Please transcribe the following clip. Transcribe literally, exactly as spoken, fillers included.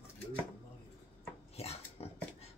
Yeah.